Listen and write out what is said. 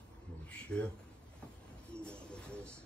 Вообще.